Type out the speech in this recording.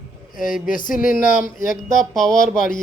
এই বেসিলিনাম একদা পাওয়ার বাড়িয়ে।